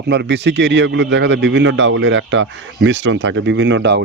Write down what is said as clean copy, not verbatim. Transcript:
আপনার বেসিক এরিয়াগুলো দেখা যায় বিভিন্ন ডাউলের একটা মিশ্রণ থাকে, বিভিন্ন ডাউল।